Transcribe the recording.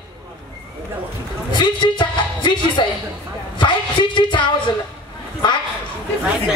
50 sɛ 5 50,000.